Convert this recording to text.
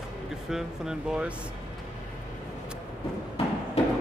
Gefilmt von den Boys.